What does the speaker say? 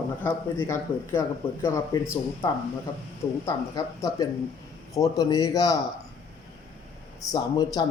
นะครับวิธีการเปิดเครื่องก็เปิดเครื่องมาเป็นสูงต่ำนะครับสูงต่ำนะครับ ถ้าเป็นโค้ดตัวนี้ก็3เวอร์ชัน